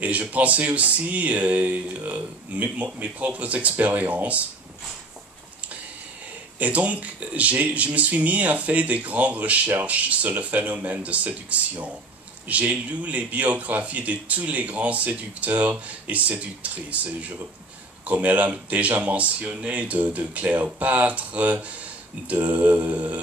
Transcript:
Et je pensais aussi mes propres expériences. Et donc, je me suis mis à faire des grandes recherches sur le phénomène de séduction. J'ai lu les biographies de tous les grands séducteurs et séductrices. Comme elle a déjà mentionné, de Cléopâtre, de